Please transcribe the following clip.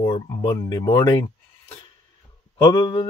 Monday morning. Other than